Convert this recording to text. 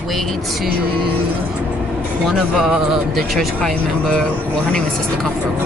Way to one of the church choir member. Well, her name is Sister Comfort.